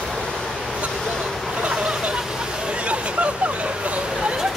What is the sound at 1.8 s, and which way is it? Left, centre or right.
Vehicle, right.